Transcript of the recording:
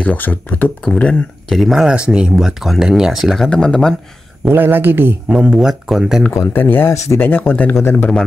TikTok Shop tutup, kemudian jadi malas nih buat kontennya. Silahkan teman-teman mulai lagi nih membuat konten-konten ya, setidaknya konten-konten bermanfaat.